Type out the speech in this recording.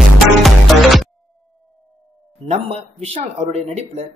நம்ம விஷால் அவருடைய நடிப்புல.